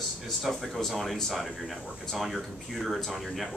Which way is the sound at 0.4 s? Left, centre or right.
Centre.